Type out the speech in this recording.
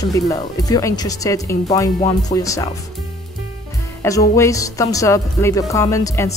Below if you're interested in buying one for yourself. As always, thumbs up, leave your comment and